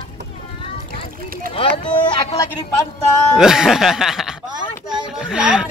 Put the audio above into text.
Aduh, aku lagi di pantai. Pantai.